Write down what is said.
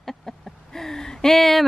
Yeah,